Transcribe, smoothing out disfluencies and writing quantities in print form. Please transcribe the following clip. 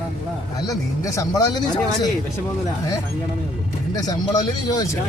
അല്ല, നിന്റെ ശമ്പളമല്ലേ നീ ചോദിച്ചത്? വിഷമമൊന്നുമില്ല, സങ്കടമേ ഉള്ളൂ. നിന്റെ ശമ്പളമല്ലേ നീ ചോദിച്ചത്?